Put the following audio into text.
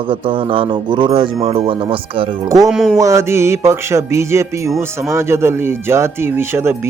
ಸ್ವಾಗತ. ನಾನು ಗುರುರಾಜ್ ಮಾಡುವ ನಮಸ್ಕಾರಗಳು. ಕೋಮುವಾದಿ ಪಕ್ಷ ಬಿಜೆಪಿಯು ಸಮಾಜದಲ್ಲಿ ಜಾತಿ ವಿಷದ.